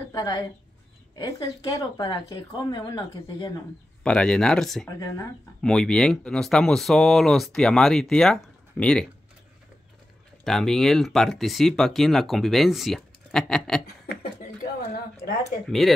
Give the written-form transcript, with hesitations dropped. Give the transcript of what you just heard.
Ese es quiero para que come uno que se llena. Para llenarse. Para llenar. Muy bien. No estamos solos, tía Mari, tía. Mire. También él participa aquí en la convivencia. ¿Cómo no? Gracias. Mire.